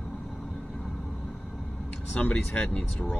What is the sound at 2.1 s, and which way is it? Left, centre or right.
Speech, left.